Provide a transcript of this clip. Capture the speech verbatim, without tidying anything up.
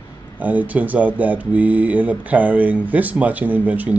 And it turns out that we end up carrying this much in inventory.